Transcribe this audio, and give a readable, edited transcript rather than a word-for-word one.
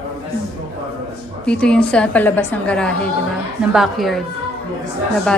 Dito yung sa palabas ng garahe, di ba? Ng backyard. Labas.